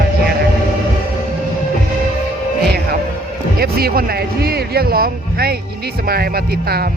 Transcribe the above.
นี่นะ นี่ครับ FC คนไหนที่เรียกร้องให้อินดี้สมายมาติดตาม